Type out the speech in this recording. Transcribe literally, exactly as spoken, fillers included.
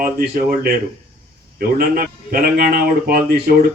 పాలు తీసేవాడు లేరు. ఎవడన్నా తెలంగాణ వాడు పాలు తీసేవాడు.